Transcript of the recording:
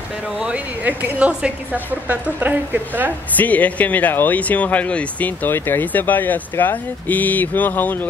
Pero hoy es que no sé, quizás por tantos trajes que traje. Sí, es que mira, hoy hicimos algo distinto. Hoy trajiste varios trajes y fuimos a un lugar.